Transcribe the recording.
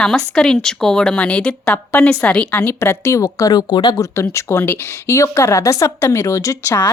నమస్కరించుకోవడం అనేది తప్పనిసరి అని ప్రతి ఒక్కరూ కూడా గుర్తుంచుకోండి. ఈ యొక్క రథసప్తమి రోజు చాలా